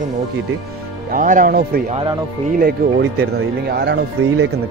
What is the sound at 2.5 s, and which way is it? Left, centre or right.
Speech, right.